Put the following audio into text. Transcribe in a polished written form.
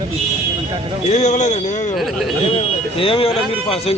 ఏమి ఇవ్వలేదండి, ఏమి ఇవ్వలేదు. మీరు.